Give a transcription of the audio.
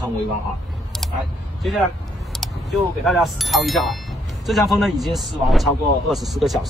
为王啊。来，接下来就给大家实操一下啊。这箱风呢已经湿完了超过24个小时。